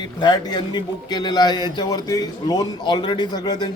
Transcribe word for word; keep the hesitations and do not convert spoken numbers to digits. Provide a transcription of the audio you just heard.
Flat यांनी book केलेला आहे. याच्यावरती लोन ऑलरेडी सगळं त्यांचं.